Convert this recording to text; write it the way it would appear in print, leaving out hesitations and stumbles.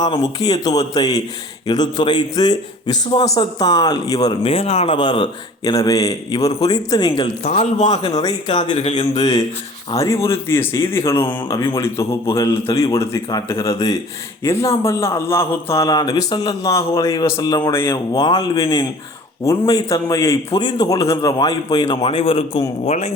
முக்கியத்துவத்தை எடுத்துரைத்து, விசுவாசத்தால் இவர் மேலானவர், எனவே இவர் குறித்து நீங்கள் தாழ்வாக நினைக்காதீர்கள் என்று அறிவுறுத்திய செய்திகளும் நபிமொழி தொகுப்புகள் தெளிவுபடுத்தி காட்டுகிறது. எல்லாம் வல்ல அல்லாஹு தாலா நபி ஸல்லல்லாஹு அலைஹி வஸல்லமுடைய வாழ்வினின் உண்மை தன்மையை புரிந்து கொள்கின்ற வாய்ப்பை நம் அனைவருக்கும் வழங்கி.